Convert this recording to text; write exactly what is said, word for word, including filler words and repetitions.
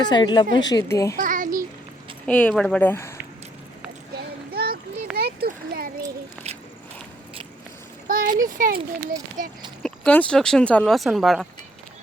साईडला पण शेती आहे. पाणी. ए बडबड्या. डोकली नाही तुटणार रे. पाणी सांडून. कन्स्ट्रक्शन चालू असन बाळा.